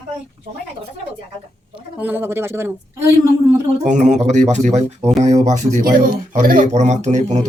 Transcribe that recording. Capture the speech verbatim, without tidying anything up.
ওম নমো ভগবতে বাসুদেবায় নমঃ। ওম নমো ভগবতে বাসুদেবায়, ওম নায় বাসুদেবায়, হরে পরমাত্মনে প্রণত।